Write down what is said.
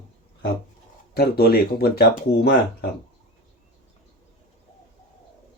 ครับ ทั้งตัวเลขของเพิ่นจับคู่มาครับ